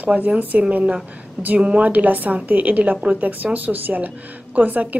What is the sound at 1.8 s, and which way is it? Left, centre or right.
Speech, right.